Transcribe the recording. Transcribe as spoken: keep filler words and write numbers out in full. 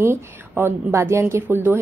और बादियान के फूल दो।